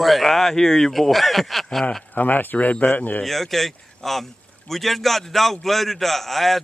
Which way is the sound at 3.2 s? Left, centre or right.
Centre.